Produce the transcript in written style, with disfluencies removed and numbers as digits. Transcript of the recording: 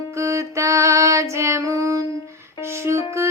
মুক্তা যেমন।